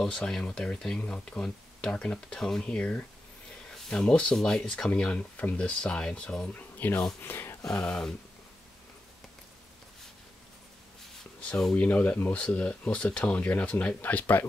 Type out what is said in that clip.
Close I am with everything. I'll go and darken up the tone here. Now most of the light is coming on from this side, so you know that most of the tone, you're gonna have some nice bright.